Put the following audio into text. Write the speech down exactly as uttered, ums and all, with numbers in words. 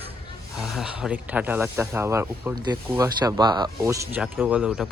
হ্যাঁ, অনেক ঠান্ডা লাগতেছে। আবার উপর দিয়ে কুয়াশা বা ওস যাকে বলে ওটা।